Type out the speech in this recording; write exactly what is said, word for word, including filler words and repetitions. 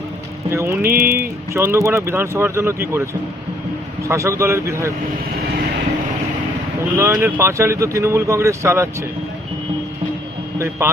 যে উনি চন্দ্রকোনা বিধানসভার জন্য কি করেছেন, শাসক দলের বিধায়ক। উন্নয়নের পাঁচালি তো তৃণমূল কংগ্রেস চালাচ্ছে, তো এই।